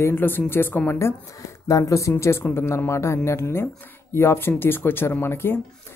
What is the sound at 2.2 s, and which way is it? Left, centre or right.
Speech, left.